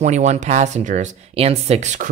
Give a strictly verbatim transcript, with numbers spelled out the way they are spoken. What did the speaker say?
twenty-one passengers and six crew.